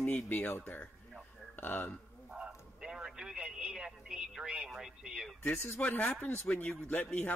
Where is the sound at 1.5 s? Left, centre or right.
Left.